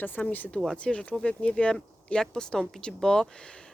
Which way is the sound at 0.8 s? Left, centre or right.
Left.